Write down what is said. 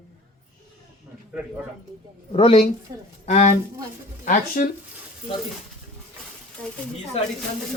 Rolling and action. ही साडी छान.